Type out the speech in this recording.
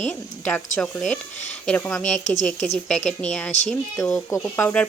Dark chocolate এরকম আমি 1 KG 1 কেজির প্যাকেট নিয়ে আসি। তো কোকো পাউডার।